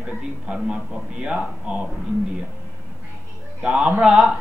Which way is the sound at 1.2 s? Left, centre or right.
Centre.